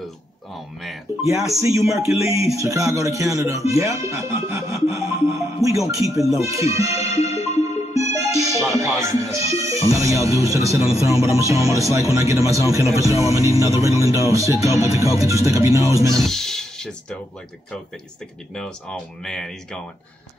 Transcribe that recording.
Oh man. Yeah, I see you, Merkules. Chicago to Canada. Yep. We gon' keep it low key. A lot of pauses in this one. A lot of y'all dudes try to sit on the throne, but I'ma show 'em what it's like when I get in my zone. Can I for sure? I'ma need another Ritalin dose. Shit dope like the coke that you stick up your nose, man. Shit's dope like the coke that you stick up your nose. Oh man, he's going.